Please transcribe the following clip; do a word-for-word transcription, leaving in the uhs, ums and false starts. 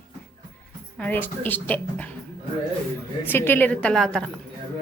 ನೋಡಿ, ಎಷ್ಟು ಇಷ್ಟೇ ಸಿಟಿಲಿರುತ್ತಲ್ಲ ಆ ಥರ.